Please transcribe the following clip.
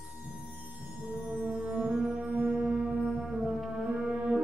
(no speech)